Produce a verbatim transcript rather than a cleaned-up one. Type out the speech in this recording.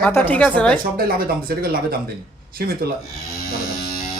মাথা ঠিক আছে ভাই? সবটাই লাভে দাম দিচ্ছে, এটা লাভে দাম দেয়নি, সীমিত লা- দামে দাম।